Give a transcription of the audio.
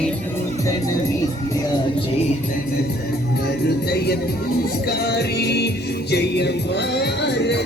ನೂತನ ವಿದ್ಯಾ ಚೇತನ ಸರ್ವಹೃದಯ ಸಂಸ್ಕಾರಿ ಜಯ ಭಾರತ.